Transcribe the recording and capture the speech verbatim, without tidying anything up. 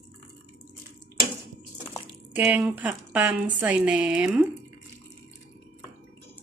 แกงผักปังใส่แหนม